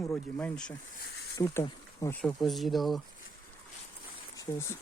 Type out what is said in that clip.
Вроде менше. Тут ось що поз'їдало. Зараз.